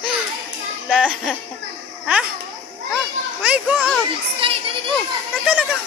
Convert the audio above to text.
La. Ha? Ha? Why go up? Oh, naka, naka.